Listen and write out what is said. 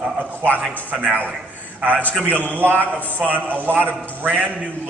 Aquatic finale. It's going to be a lot of fun, a lot of brand new